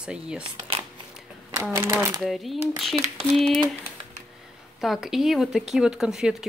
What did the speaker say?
Ест. Мандаринчики. Так, и вот такие вот конфетки.